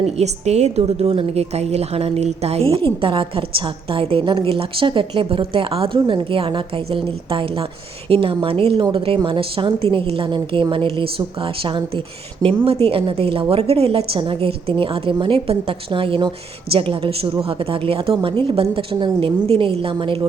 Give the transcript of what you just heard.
ಎಷ್ಟೇ ದುಡಿದ್ರೂ ನನಗೆ ಕೈಯಲ್ಲಿ ಹಣ ನಿಲ್ತಾ ಇಲ್ಲ, ನೀರಿನ ಥರ ಖರ್ಚಾಗ್ತಾ ಇದೆ. ನನಗೆ ಲಕ್ಷಗಟ್ಟಲೆ ಬರುತ್ತೆ, ಆದರೂ ನನಗೆ ಹಣ ಕೈಯಲ್ಲಿ ನಿಲ್ತಾ ಇಲ್ಲ. ಇನ್ನು ಮನೇಲಿ ನೋಡಿದ್ರೆ ಮನಃಶಾಂತಿನೇ ಇಲ್ಲ ನನಗೆ. ಮನೇಲಿ ಸುಖ ಶಾಂತಿ ನೆಮ್ಮದಿ ಅನ್ನೋದೇ ಇಲ್ಲ. ಹೊರಗಡೆ ಎಲ್ಲ ಚೆನ್ನಾಗೇ ಇರ್ತೀನಿ, ಆದರೆ ಮನೆಗೆ ಬಂದ ತಕ್ಷಣ ಏನೋ ಜಗಳಗಳು ಶುರು ಆಗೋದಾಗಲಿ ಅಥವಾ ಮನೇಲಿ ಬಂದ ತಕ್ಷಣ ನನಗೆ ನೆಮ್ಮದಿನೇ ಇಲ್ಲ. ಮನೇಲಿ.